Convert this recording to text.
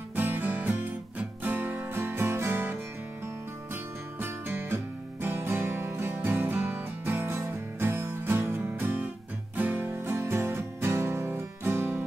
(no speech)